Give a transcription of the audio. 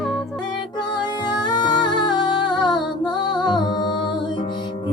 될 거야 널.